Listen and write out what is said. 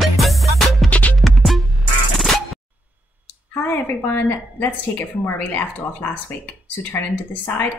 Hi everyone, let's take it from where we left off last week. So turning to the side.